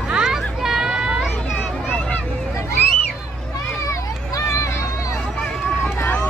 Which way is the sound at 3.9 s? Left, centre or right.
Left.